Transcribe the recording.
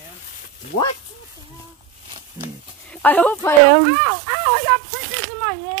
What? I hope I am. Ow, ow, I got prickers in my hand.